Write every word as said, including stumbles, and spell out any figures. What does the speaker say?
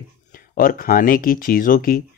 और खाने की चीज़ों की।